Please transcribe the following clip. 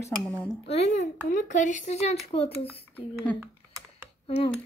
Sen bana onu. Aynen. Onu karıştıracaksın çikolatası gibi. Tamam.